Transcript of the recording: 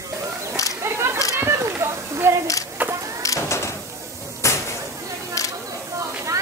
Percorso breve o lungo? Breve.